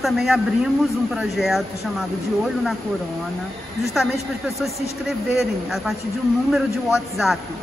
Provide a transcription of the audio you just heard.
Também abrimos um projeto chamado De Olho na Corona, justamente para as pessoas se inscreverem a partir de um número de WhatsApp.